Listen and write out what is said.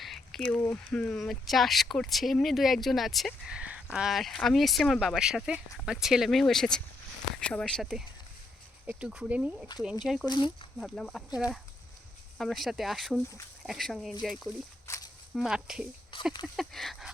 কেউ চাষ করছে, এমনি দু একজন আছে। আর আমি এসেছি আমার বাবার সাথে, আমার ছেলে মেয়েও এসেছে, সবার সাথে একটু ঘুরে নিই, একটু এনজয় করে নিই। ভাবলাম আপনারা আমার সাথে আসুন, একসঙ্গে এনজয় করি মাঠে।